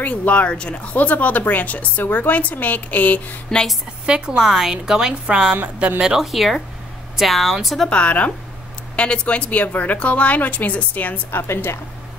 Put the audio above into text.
Large and it holds up all the branches. So we're going to make a nice thick line going from the middle here down to the bottom, and it's going to be a vertical line, which means it stands up and down.